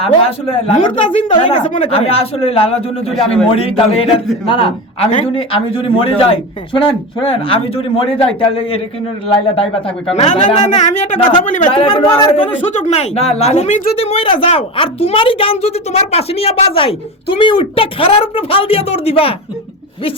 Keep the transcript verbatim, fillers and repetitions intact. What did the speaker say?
আমি আসলে লালার জন্য- মুর্দা জিন্দা হয়ে গেছে মনে করে। আমি আসলে লালার জন্য যদি আমি মরি তাহলে এটা না না আমি যদি আমি যদি মরে যাই, শোনেন শোনেন, আমি যদি মরে যাই তাহলে এটা কিন্তু লাইলা দায়বা থাকবে, কারণ লাইলা না না না না, আমি একটা কথা বলি ভাই, তোমার লাইলা কোনো আমার- মরার কোনো সুযোগ নাই। না, লাইলা- তুমি যদি মইরা যাও আর তোমারই গান যদি তোমার পাশে নিয়ে বাজাই, তুমি উঠটা খাড়ার উপরে ফাল দিয়ে দৌড় দিবা।